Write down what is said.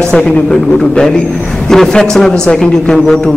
Second you can go to Delhi. In a fraction of a second you can go to